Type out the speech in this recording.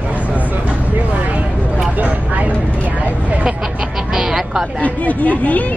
I caught that.